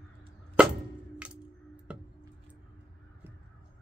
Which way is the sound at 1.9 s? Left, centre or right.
Centre.